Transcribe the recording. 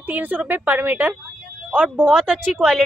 300 रुपये पर मीटर और बहुत अच्छी क्वालिटी।